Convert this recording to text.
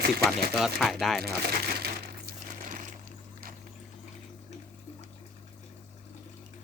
10 วัตต์เนี่ยก็ถ่ายได้นะครับ